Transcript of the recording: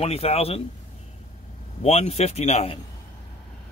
20,159.